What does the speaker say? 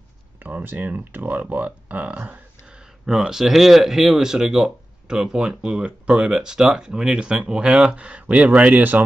times m divided by r. Right, so here we've sort of got to a point where we're probably a bit stuck, and we need to think, well, how we have radius on